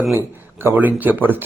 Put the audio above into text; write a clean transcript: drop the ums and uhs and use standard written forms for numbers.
కబళించే పరిస్థితి.